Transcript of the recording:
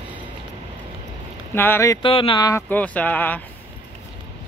Narito na ako sa